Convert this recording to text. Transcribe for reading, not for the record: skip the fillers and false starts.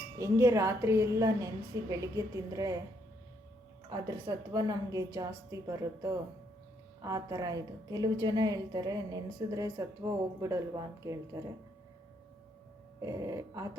ಹೆಂಗೆ ರಾತ್ರಿ ಎಲ್ಲ ನೆನೆಸಿ ಬೆಳಿಗ್ಗೆ ತಿಂದರೆ ಅದ್ರ ಸತ್ವ ನಮಗೆ ಜಾಸ್ತಿ ಬರುತ್ತೋ ಆ ಥರ ಇದು. ಕೆಲವು ಜನ ಹೇಳ್ತಾರೆ ನೆನೆಸಿದ್ರೆ ಸತ್ವ ಹೋಗ್ಬಿಡಲ್ವಾ ಅಂತ ಕೇಳ್ತಾರೆ. ಆ.